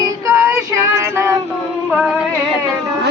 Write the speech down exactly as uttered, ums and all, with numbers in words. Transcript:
कशान तुंबेल.